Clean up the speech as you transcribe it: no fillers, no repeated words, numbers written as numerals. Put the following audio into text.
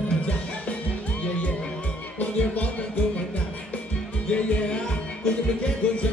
Yeah, วันเดียวบอกกันดูมันนะ Yeah, กูจะเป็นแค่คน